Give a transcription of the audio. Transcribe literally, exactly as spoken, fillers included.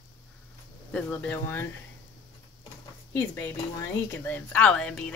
This little bit one. He's a baby one. He can live. I'll let him be there.